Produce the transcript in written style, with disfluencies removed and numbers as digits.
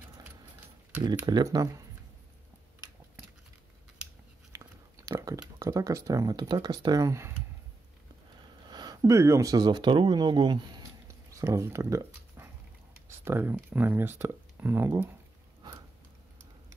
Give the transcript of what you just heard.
Великолепно. Так, это пока так оставим, это так оставим. Беремся за вторую ногу. Сразу тогда ставим на место ногу.